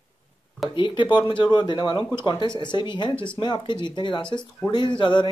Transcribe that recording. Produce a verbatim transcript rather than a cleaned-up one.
और एक टिप और मैं जरूर देने वाला हूँ, कुछ कॉन्टेस्ट ऐसे भी हैं जिसमें आपके जीतने के चांसेस थोड़े से ज़्यादा रहेंगे।